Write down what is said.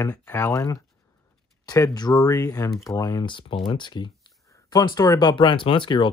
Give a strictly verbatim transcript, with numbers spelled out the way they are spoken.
Allen, Ted Drury, and Brian Smolinski. Fun story about Brian Smolinski real